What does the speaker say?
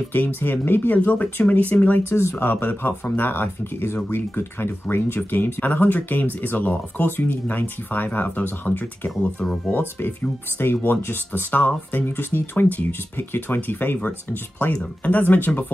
Of games here, maybe a little bit too many simulators, but apart from that, I think it is a really good kind of range of games, and 100 games is a lot. Of course, you need 95 out of those 100 to get all of the rewards, but if you say want just the staff, then you just need 20. You just pick your 20 favorites and just play them. And as mentioned before,